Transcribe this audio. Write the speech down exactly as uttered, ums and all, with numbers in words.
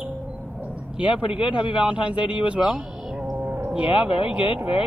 Yeah, pretty good. Happy Valentine's Day to you as well. Yeah, very good, very.